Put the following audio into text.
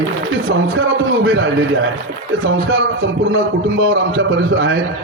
ती संस्कारातून उभी राहिलेली आहे. ते संस्कार संपूर्ण कुटुंबावर आमच्या परिसर आहेत.